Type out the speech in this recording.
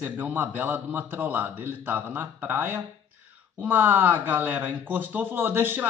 Recebeu uma bela de uma trollada. Ele estava na praia, uma galera encostou, falou: deixa eu tirar.